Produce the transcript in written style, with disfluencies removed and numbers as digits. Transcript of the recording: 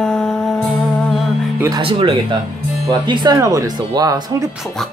이거 다시 불러야겠다. 와, 삑살 나버렸어. 와, 성대 푹 확.